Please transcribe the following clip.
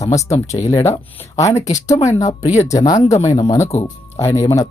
సమస్తం చేయలేడా? ఆయనకిష్టమైన ప్రియ జనాంగమైన మనకు ఆయన ఏమైనా